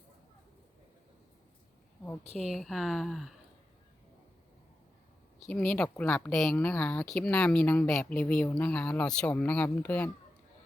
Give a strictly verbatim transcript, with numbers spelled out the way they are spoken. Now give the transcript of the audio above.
โอเคค่ะ คลิปนี้ดอกกุหลาบแดงนะคะ คลิปหน้ามีนางแบบรีวิวนะคะ รอชมนะคะเพื่อนๆ